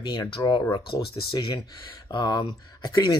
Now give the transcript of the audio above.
Being a draw or a close decision. I could even